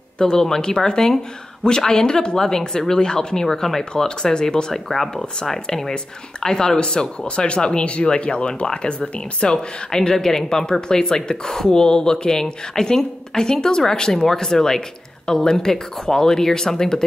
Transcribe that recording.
The little monkey bar thing, which I ended up loving because it really helped me work on my pull-ups because I was able to like grab both sides. Anyways, I thought it was so cool. So I just thought we need to do like yellow and black as the theme. So I ended up getting bumper plates, like the cool looking, I think those were actually more because they're like Olympic quality or something, but they